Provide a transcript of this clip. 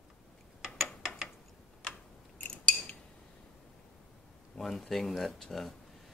One thing that